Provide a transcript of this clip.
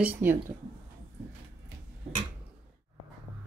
Здесь нету.